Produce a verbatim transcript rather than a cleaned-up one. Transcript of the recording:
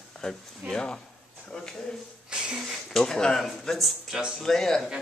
I, yeah. Okay. Go for it. Um, let's Just Leah.